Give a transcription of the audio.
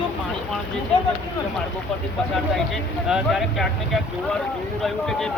પાણી પણ જે છે તે મુખ્ય માર્ગો પરથી પસાર થાય છે, ત્યારે ક્યાંક ને ક્યાંક જોવું રહ્યું કે જે.